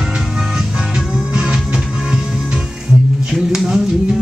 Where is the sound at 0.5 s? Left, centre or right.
Centre.